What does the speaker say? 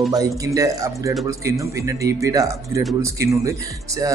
ബൈക്കിന്റെ അപ്ഗ്രേഡബിൾ സ്കിന്നും പിന്നെ DPയുടെ അപ്ഗ്രേഡബിൾ സ്കിന്നുണ്ട്.